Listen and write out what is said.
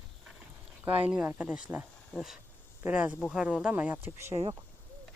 Kaynıyor arkadaşlar. Öf. Biraz buhar oldu ama yapacak bir şey yok.